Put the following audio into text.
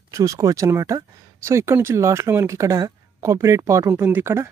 చూసుకోవచ్చు అనమాట. సో ఇక్కడ నుంచి లాస్ట్లో మనకి ఇక్కడ కాపీరైట్ పార్ట్ ఉంటుంది ఇక్కడ.